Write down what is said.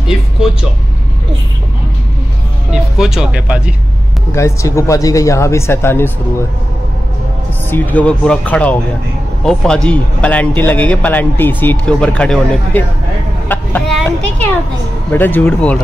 इफ्को चौक, इफ्को चौक है पाजी। गाइस चीकू पाजी का यहाँ भी शैतानी शुरू है, सीट के ऊपर पूरा खड़ा हो गया। ओ पाजी पेनल्टी लगेगी, पेनल्टी सीट के ऊपर खड़े होने पे। पेनल्टी क्या होता है? बेटा झूठ बोल।